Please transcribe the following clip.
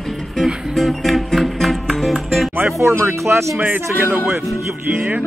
My former classmate together with Evgenia.